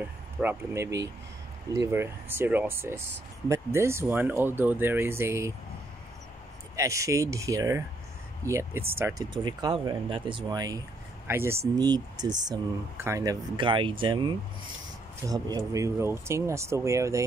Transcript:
Problem, maybe liver cirrhosis. But this one, although there is a shade here, yet it started to recover, and that is why I just need to some kind of guide them to help me rerooting as to where they